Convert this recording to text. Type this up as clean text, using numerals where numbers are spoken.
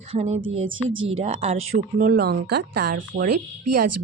এখানে দিয়েছি জিরা আর শুকনো লঙ্কা, তারপরে পেঁয়াজ।